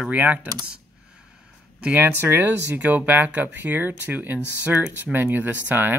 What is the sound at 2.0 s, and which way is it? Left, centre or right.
Speech, right.